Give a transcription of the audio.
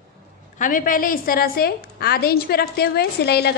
हमें पहले इस तरह से आधे इंच पे रखते हुए सिलाई लगा।